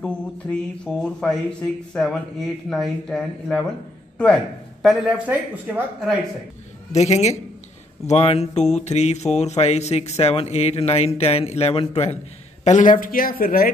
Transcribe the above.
2 3 4 5 6 7 8 9 10 11 12। पहले left side, उसके बाद राइट साइड देखेंगे। 1 2 3 4 5 6 7 8 9 10 11 12। पहले लेफ्ट किया, फिर राइट।